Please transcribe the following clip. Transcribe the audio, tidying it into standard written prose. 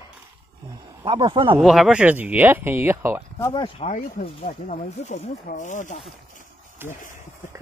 八瓣分了。我还不是越越好玩。那边差1.5块，就那么一个公草。